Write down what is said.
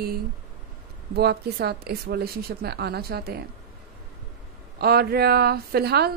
वो आपके साथ इस रिलेशनशिप में आना चाहते हैं। और फिलहाल।